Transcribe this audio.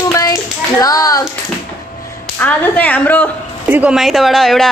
My vlog. आज चाहिँ हाम्रो को माइतबाट एउटा।